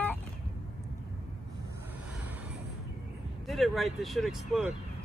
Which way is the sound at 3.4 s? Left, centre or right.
Centre.